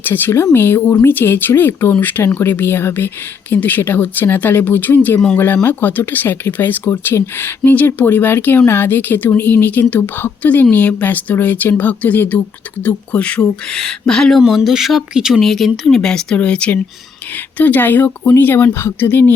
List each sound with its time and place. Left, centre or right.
0.0 s speech: left
13.4 s speech: centre
14.3 s speech: centre
15.4 s speech: centre
16.0 s speech: centre
17.6 s speech: left